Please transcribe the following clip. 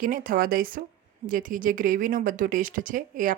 થવા દઈશું, જેથી જે ગ્રેવીનો બધો ટેસ્ટ છે એ.